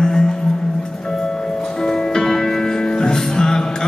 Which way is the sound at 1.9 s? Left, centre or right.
Centre.